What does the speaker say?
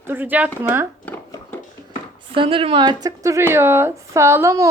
Duracak mı? Sanırım artık duruyor. Sağlam.